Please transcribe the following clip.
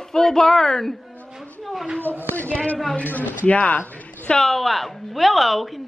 Full barn. No one will forget about you. Yeah. So Willow can